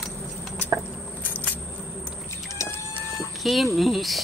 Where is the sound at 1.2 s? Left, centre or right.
Left.